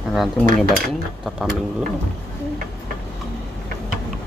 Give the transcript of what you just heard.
Nanti mau nyobain, kita pumping dulu.